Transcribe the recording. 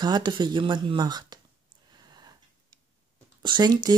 Karte für jemanden macht, schenkt